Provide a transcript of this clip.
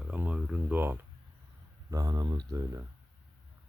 Ama ürün doğal. Lahanamız da öyle.